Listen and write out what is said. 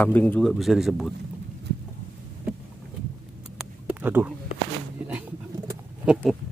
Kambing juga bisa disebut. Aduh.